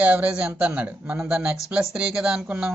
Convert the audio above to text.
Average ఎంత అన్నాడు. మనం దాన్ని x plus 3 కదా అనుకున్నాం.